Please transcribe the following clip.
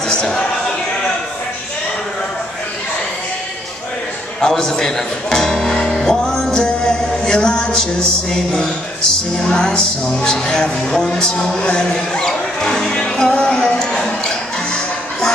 Stuff. I was a fan of. One day you might just see me singing my songs and having one too many. Oh.